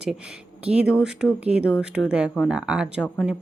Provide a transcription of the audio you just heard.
কি দুষ্টু কি দুষ্টু দেখো না। আর যখনই।